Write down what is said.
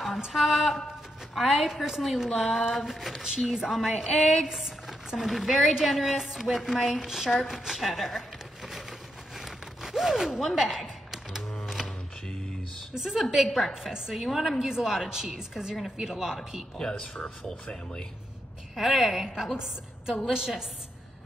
On top, I personally love cheese on my eggs, so I'm gonna be very generous with my sharp cheddar. Woo, one bag. Cheese. This is a big breakfast, so you want to use a lot of cheese because you're gonna feed a lot of people. Yeah, this is for a full family. Okay, that looks delicious.